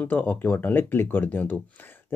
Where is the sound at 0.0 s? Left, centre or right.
Left.